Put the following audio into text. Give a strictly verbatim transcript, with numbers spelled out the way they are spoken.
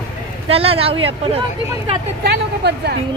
चला जाऊया परत. ती पण जाते त्या लोक पण जा.